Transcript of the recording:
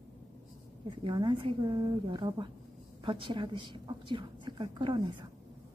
그래서 연한 색을 여러 번 덧칠하듯이 억지로 색깔 끌어내서.